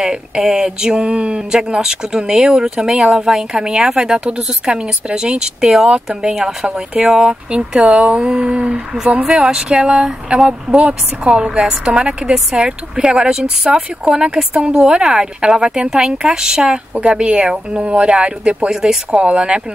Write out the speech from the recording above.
de um diagnóstico do neuro também, ela vai encaminhar, vai dar todos os caminhos pra gente. TO também, ela falou em TO. Então, vamos ver, eu acho que ela é uma boa psicóloga essa. Tomara que dê certo, porque agora a gente só ficou na questão do horário. Ela vai tentar encaixar o Gabriel num horário depois da escola, né? Pra